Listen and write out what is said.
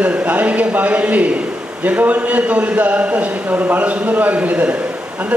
ತಾಯಿಗೆ ಬಾಯಲ್ಲಿ ಜಗವನ್ನೇ ತೋರಿದ ಅಂತ ಅವರು ಬಹಳ ಸುಂದರವಾಗಿ ಹೇಳಿದ್ದಾರೆ. ಅಂದರೆ.